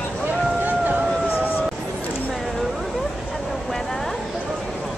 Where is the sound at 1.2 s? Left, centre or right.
Left.